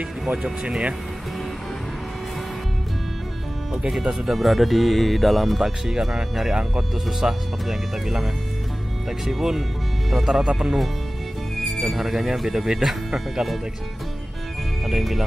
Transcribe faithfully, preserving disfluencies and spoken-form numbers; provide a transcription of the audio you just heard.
Di pojok sini ya. Oke, kita sudah berada di dalam taksi karena nyari angkot tuh susah seperti yang kita bilang ya. Taksi pun rata-rata penuh dan harganya beda-beda kalau taksi. Ada yang bilang.